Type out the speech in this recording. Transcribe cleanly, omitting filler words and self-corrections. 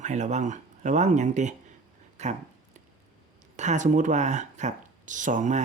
ให้ระวัง ระวังหยังติครับ ถ้าสมมุติว่าครับ 2 มา